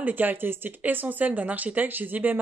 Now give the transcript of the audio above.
Les caractéristiques essentielles d'un architecte chez IBM.